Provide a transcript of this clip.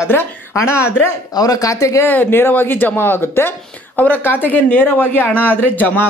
ಆದ್ರೆ ಹಣ ಆದ್ರೆ ಅವರ ಖಾತೆಗೆ ನೇರವಾಗಿ ಜಮಾ ಆಗುತ್ತೆ. ಅವರ ಖಾತೆಗೆ ನೇರವಾಗಿ ಹಣ ಆದ್ರೆ ಜಮಾ.